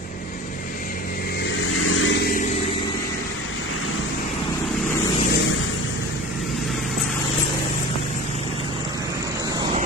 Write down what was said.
(no speech)